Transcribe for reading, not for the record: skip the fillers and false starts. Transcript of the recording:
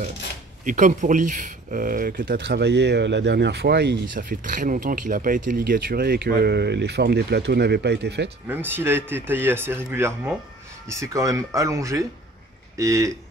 Et comme pour l'if que tu as travaillé la dernière fois, ça fait très longtemps qu'il n'a pas été ligaturé et que les formes des plateaux n'avaient pas été faites. Même s'il a été taillé assez régulièrement, il s'est quand même allongé et